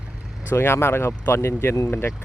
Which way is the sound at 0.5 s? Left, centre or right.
Left.